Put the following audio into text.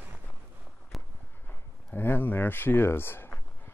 And there she is.